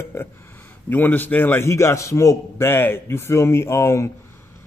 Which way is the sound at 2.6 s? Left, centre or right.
Left.